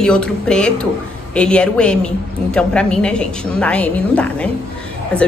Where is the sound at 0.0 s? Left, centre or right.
Centre.